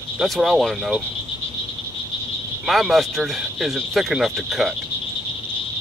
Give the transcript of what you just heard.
That's what I want to know. My mustard isn't thick enough to cut.